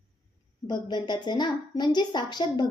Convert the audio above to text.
भगवंताचं नाम म्हणजे साक्षात.